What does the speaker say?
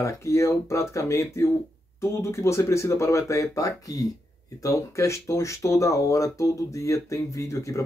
Aqui é praticamente tudo que você precisa para o ETEA está aqui. Então, questões toda hora, todo dia tem vídeo aqui para